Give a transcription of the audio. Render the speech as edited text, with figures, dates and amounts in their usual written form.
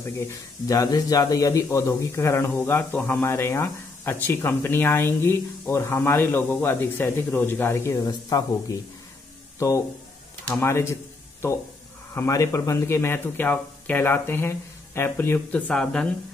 सके। ज़्यादा से ज़्यादा यदि औद्योगिकरण होगा तो हमारे यहाँ अच्छी कंपनियां आएंगी और हमारे लोगों को अधिक से अधिक रोजगार की व्यवस्था होगी। तो हमारे प्रबंध के महत्व क्या कहलाते हैं? अप्रयुक्त साधन।